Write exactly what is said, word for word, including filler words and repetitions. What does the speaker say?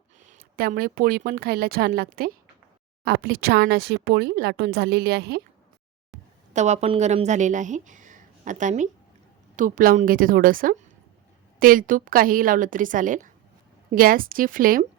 त्यामुळे पोळी पण खायला छान लागते. आपली छान अशी पोळी लाटून झालेली आहे. तवा पण गरम झालेला आहे. आता मी तूप लावून घेते थोडंसं. तेल तूप काहीही लावलं तरी चालेल. गॅसची फ्लेम.